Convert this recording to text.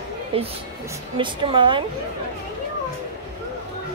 Is Mr. Mime.